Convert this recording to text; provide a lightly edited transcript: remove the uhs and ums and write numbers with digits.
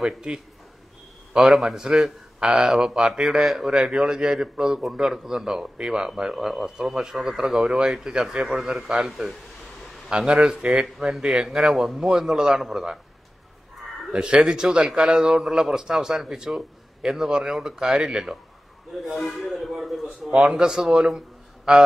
പറ്റി? അപ്പൊ അവരെ മനസ്സിൽ പാർട്ടിയുടെ ഒരു ഐഡിയോളജി ആയിട്ട് ഇപ്പോഴും അത് കൊണ്ടു നടക്കുന്നുണ്ടോ? ഈ വസ്ത്രവും ഭക്ഷണമൊക്കെ ഇത്ര ഗൗരവമായിട്ട് ചർച്ച ചെയ്യപ്പെടുന്ന ഒരു കാലത്ത് അങ്ങനെ ഒരു സ്റ്റേറ്റ്മെന്റ് എങ്ങനെ വന്നു എന്നുള്ളതാണ് പ്രധാനം. നിഷേധിച്ചു, തൽക്കാലം അതുകൊണ്ടുള്ള പ്രശ്നം അവസാനിപ്പിച്ചു എന്ന് പറഞ്ഞുകൊണ്ട് കാര്യമില്ലല്ലോ. കോൺഗ്രസ് പോലും.